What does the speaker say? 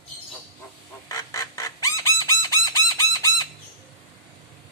(no speech)